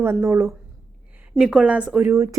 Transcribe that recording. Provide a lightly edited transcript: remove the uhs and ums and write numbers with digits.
വന്നോളൂ. നിക്കോളാസ് ഒരു